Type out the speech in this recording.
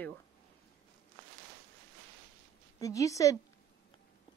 Did you said?